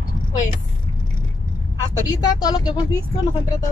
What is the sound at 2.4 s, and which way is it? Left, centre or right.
Speech, centre.